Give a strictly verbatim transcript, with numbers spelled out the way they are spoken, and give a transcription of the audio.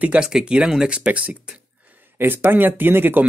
Que quieran un Expexit. España tiene que